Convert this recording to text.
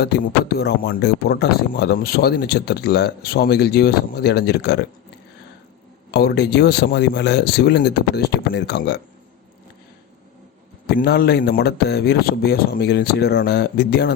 1931ஆம் ஆண்டு புரட்டாசி மாதம் சுவாதி நட்சத்திரத்தில் சுவாமிகள் ஜீவசமாதி அடைஞ்சிருக்காரு. அவருடைய ஜீவசமாதி மேலே சிவலிங்கத்தை பிரதிஷ்டை பண்ணியிருக்காங்க. பின்னால் இந்த மடத்தை வீரசுப்பையா சுவாமிகளின் சீடரான வித்யானந்த